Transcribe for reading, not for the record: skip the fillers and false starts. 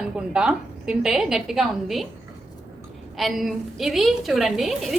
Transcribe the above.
అనుకుంటా, తింటే గట్టిగా ఉంది. అండ్ ఇది చూడండి, ఇది.